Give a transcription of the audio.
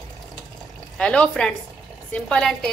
Hello friends, simple and